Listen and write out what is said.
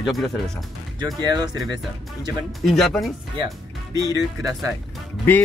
Yo quiero cerveza. Yo quiero cerveza. In Japanese? In Japanese? Yeah. ビールください。